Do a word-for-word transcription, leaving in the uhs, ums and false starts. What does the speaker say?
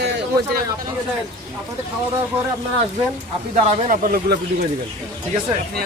আপনাদের খাওয়া দাওয়ার পরে আপনারা আসবেন, আপনি দাঁড়াবেন, আপনার লোকগুলো আপনি ঢুকে দিবেন, ঠিক আছে?